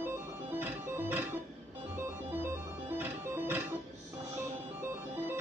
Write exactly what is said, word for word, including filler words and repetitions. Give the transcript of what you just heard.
(no speech)